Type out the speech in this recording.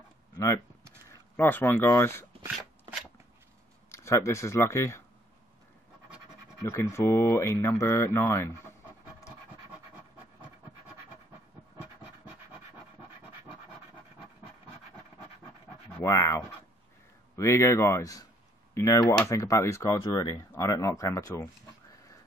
Nope. Last one, guys. Let's hope this is lucky. Looking for a number 9. Wow. Well, there you go, guys. You know what I think about these cards already. I don't like them at all.